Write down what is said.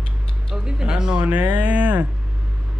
Oh, we finish. Ano ne?